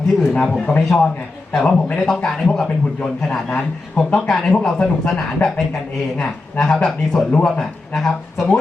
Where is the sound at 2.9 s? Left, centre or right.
Centre.